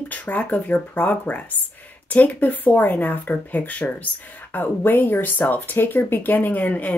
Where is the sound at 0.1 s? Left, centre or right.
Left.